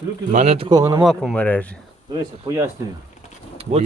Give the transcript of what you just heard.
У мене такого нема по мережі. Дивися, пояснюю.